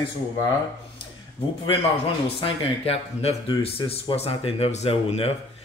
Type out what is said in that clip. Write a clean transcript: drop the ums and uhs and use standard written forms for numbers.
Saint-Sauveur. Vous pouvez me rejoindre au 514-926-6909.